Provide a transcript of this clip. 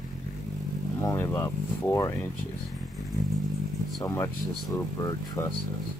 I'm only about 4 inches. So much this little bird trusts us.